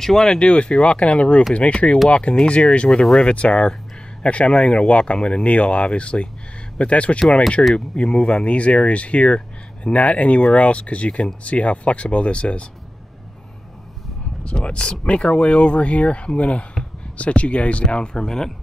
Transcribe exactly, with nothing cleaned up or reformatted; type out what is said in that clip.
What you wanna do if you're walking on the roof is make sure you walk in these areas where the rivets are. Actually, I'm not even gonna walk, I'm gonna kneel, obviously. But that's what you wanna make sure you, you move on these areas here and not anywhere else, 'cause you can see how flexible this is. So let's make our way over here. I'm gonna set you guys down for a minute.